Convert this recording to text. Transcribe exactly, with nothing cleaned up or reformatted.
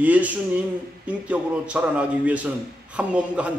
예수님 인격으로 자라나기 위해서는 한 몸과 한